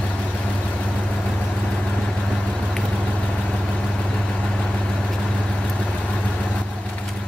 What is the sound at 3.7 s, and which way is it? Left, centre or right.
Vehicle, centre.